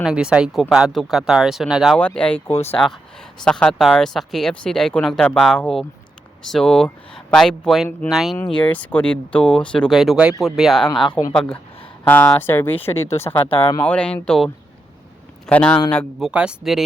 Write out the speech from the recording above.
Nag-decide ko paadto Qatar. So nadawat ay ko sa Qatar, sa KFC ay ko nagtrabaho. So 5.9 years ko didto. So dugay-dugay pud biya ang akong pag serbisyo dito sa Qatar. Mao to kanang nagbukas diri.